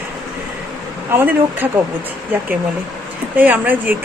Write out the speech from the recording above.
আমাদের রক্ষা কবচ যাকে বলে। তাই আমরা যে